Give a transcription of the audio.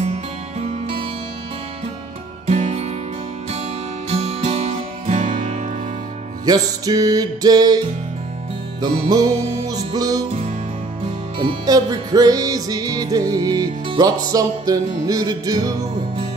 Yesterday, the moon was blue, and every crazy day brought something new to do.